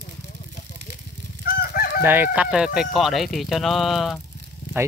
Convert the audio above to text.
Đây cắt cây cọ đấy thì cho nó ấy.